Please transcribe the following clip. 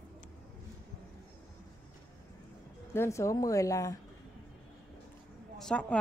Đơn số 10 là shop.